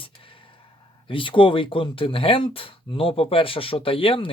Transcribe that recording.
Військовий контингент, ну, по-перше, що таємний.